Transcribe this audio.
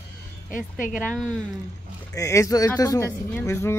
Este gran Esto es un